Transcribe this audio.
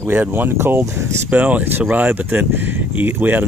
We had one cold spell, it survived, but then we had